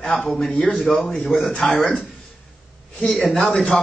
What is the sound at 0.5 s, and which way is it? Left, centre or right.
Speech, centre.